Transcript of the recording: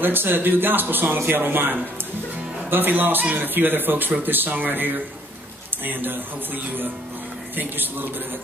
Let's do a gospel song if y'all don't mind. Buffy Lawson and a few other folks wrote this song right here, and hopefully you think just a little bit of it.